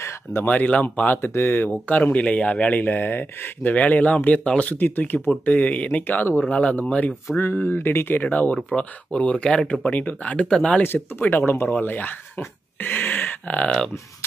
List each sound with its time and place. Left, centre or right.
0.5 s speech: left
1.2 s speech: left
1.7 s speech: left
4.7 s speech: left
7.5 s speech: left; by 10.8 s centre
10.8 s speech: left